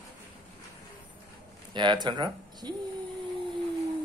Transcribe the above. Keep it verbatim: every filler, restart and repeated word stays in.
Yeah, turn around.